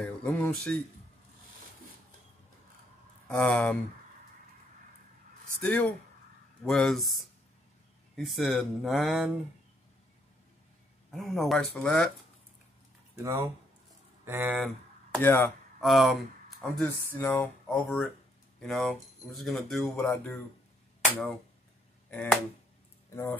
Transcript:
Aluminum sheet. Steel was, he said 9. I don't know price for that, you know. And yeah, I'm just, you know, over it, you know. I'm just gonna do what I do, you know. And you know,